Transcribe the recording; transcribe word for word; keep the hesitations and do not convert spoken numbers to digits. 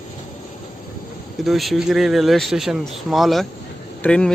ಇದು Shivagiri railway station small train.